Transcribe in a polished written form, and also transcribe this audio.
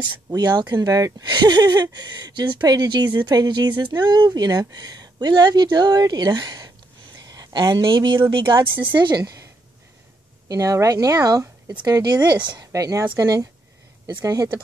We all convert. Just pray to Jesus, pray to Jesus. No, you know, we love you, Lord. And maybe it'll be God's decision. You know, right now, it's going to do this. Right now, it's going to hit the